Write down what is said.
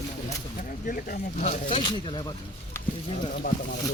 काहीच नाही त्याला बघ.